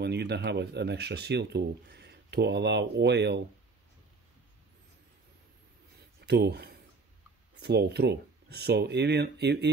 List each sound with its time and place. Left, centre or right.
0.0 s speech: right
6.2 s speech: right